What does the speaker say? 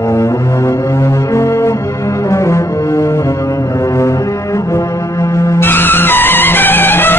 (no speech)